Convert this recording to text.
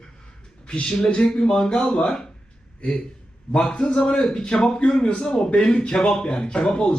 Pişirilecek bir mangal var. Baktığın zaman evet bir kebap görmüyorsun ama o belli kebap yani. Kebap olacak.